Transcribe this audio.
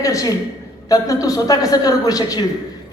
करशील, त्यातनं तू स्वतः कसं करू शकशील?